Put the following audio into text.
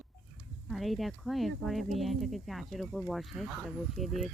আর এই দেখো, এরপরে বিরিয়ানিটাকে যে আঁচের ওপর বসায় সেটা বসিয়ে দিয়েছি।